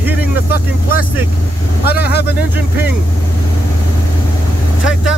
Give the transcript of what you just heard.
Hitting the fucking plastic. I don't have an engine ping. Take that.